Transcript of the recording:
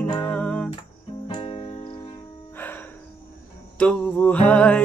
না। তবু হায়।